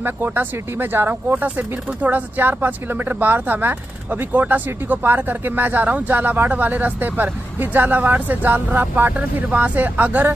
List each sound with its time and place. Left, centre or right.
0.0 s speech: right